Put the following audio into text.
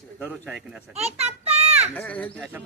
दररोजच्या ऐकण्यासाठी. आणि अशा.